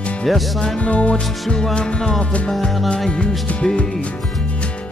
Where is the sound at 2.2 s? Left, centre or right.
Left.